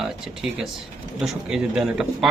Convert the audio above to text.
আচ্ছা ঠিক আছে দর্শক, এই যে দেন একটা।